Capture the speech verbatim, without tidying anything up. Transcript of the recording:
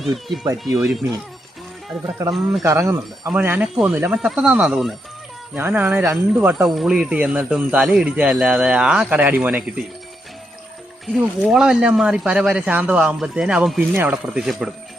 ചുറ്റിപ്പറ്റി ഒരു മീൻ അതിവിടെ കിടന്ന് കറങ്ങുന്നുണ്ട്. അവൻ അനക്കമൊന്നുമില്ല, അവൻ ചത്തതാന്നാ തോന്നുന്നത്. ഞാനാണെ രണ്ട് വട്ടം ഊളിയിട്ട് എന്നിട്ടും തലയിടിച്ചല്ലാതെ ആ കടയാടി മോനെ കിട്ടിയില്ല. ഇത് ഓളമെല്ലാം മാറി പരപര ശാന്തമാകുമ്പോഴത്തേന് അവൻ പിന്നെ അവിടെ പ്രത്യക്ഷപ്പെടും.